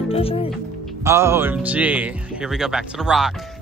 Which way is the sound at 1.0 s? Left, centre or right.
Centre.